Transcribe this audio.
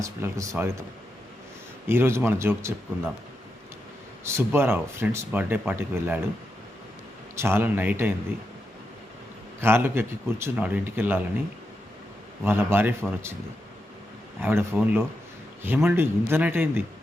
హాస్పిటల్కి స్వాగతం. ఈరోజు మన జోక్ చెప్పుకుందాం. సుబ్బారావు ఫ్రెండ్స్ బర్త్డే పార్టీకి వెళ్ళాడు. చాలా నైట్ అయింది. కార్లోకి ఎక్కి కూర్చున్నాడు ఇంటికి వెళ్ళాలని. వాళ్ళ భార్య ఫోన్ వచ్చింది. ఆవిడ ఫోన్లో, ఏమండి ఇంత నైట్ అయింది,